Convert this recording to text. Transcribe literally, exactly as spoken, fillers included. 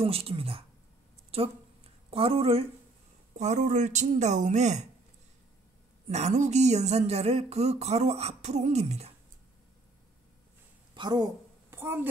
이동시킵니다. 즉 괄호를 괄호를 친 다음에 나누기 연산자를 그 괄호 앞으로 옮깁니다. 바로 포함된.